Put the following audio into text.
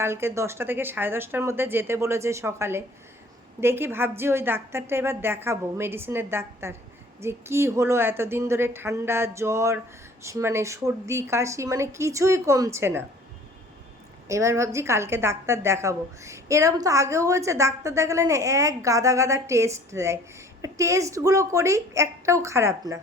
কালকে 10টা থেকে 10:30টার মধ্যে যেতে বলেছে সকালে। দেখি ভাবছি ওই ডাক্তারটা এবার দেখাবো, মেডিসিনের ডাক্তার, যে কি হলো এতদিন ধরে ঠান্ডা জ্বর মানে সর্দি কাশি মানে কিছুই কমছে না। এবার ভাবছি কালকে ডাক্তার দেখাবো। এরম তো আগেও হয়েছে, ডাক্তার দেখালে না এক গাদা গাদা টেস্ট দেয়, টেস্টগুলো করি একটাও খারাপ না।